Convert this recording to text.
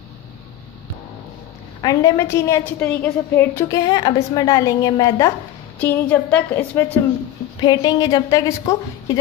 अंडे में चीनी अच्छी तरीके से फेंट चुके हैं। अब इसमें डालेंगे मैदा। चीनी जब तक इसमें फेंटेंगे जब तक इसको कि।